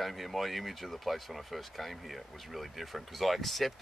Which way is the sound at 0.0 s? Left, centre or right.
Centre.